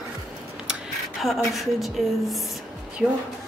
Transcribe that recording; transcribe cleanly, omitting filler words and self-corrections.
How our fridge is, yo.